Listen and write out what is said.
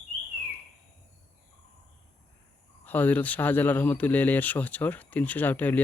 হজরত শাহজালাল রহমতুল্লাহ এর সহচর 360 আউলিয়া।